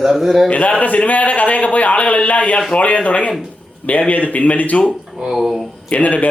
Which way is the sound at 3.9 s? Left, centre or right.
Left.